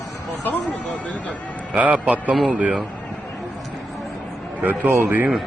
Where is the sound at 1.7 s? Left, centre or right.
Right.